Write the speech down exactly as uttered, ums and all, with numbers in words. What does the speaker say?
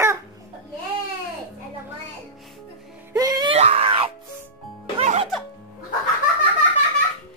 Yes, I love it.